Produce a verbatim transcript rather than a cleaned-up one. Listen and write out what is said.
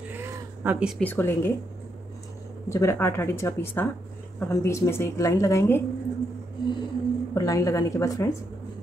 अब इस पीस को लेंगे, जो मेरा आठ आठ इंच का पीस था। अब हम बीच में से एक लाइन लगाएंगे और लाइन लगाने के बाद फ्रेंड्स।